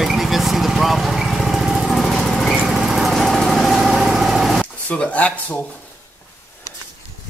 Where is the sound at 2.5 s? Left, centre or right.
Centre.